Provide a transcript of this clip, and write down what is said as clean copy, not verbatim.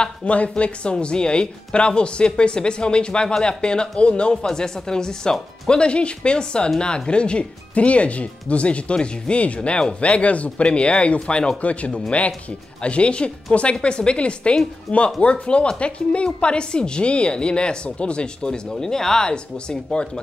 Uma reflexãozinha aí para você perceber se realmente vai valer a pena ou não fazer essa transição. Quando a gente pensa na grande tríade dos editores de vídeo, né, o Vegas, o Premiere e o Final Cut do Mac, a gente consegue perceber que eles têm uma workflow até que meio parecidinha ali, né? São todos editores não lineares, que você importa o